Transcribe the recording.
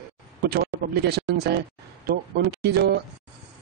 कुछ और पब्लिकेशंस हैं, तो उनकी जो